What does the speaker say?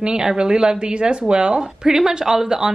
I really love these as well. Pretty much all of the